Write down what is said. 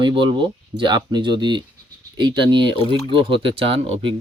আমি বলবো যে আপনি যদি এইটা নিয়ে অভিজ্ঞ হতে চান, অভিজ্ঞ।